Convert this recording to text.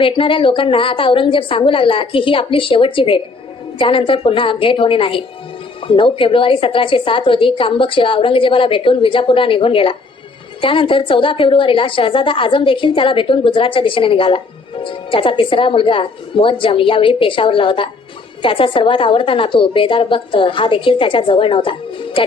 भेटणाऱ्या लोकांना आता औरंगजेब सांगू लागला की ही आपली शेवटची भेट, त्यानंतर पुन्हा भेट होणे नाही. 9 फेब्रुवारी 1707 रोजी कामबख्श औरंगजेबाला भेटून विजापूरला निघून गेला. त्यानंतर 14 फेब्रुवारीला शहजादा आझम देखील त्याला भेटून गुजरातच्या दिशेने निघाला. त्याचा तिसरा मुलगा मुअज्जम यावेळी पेशावरला होता. त्याचा सर्वात आवडता नातू बेदार बख्त हा देखील त्याच्या जवळ नव्हता.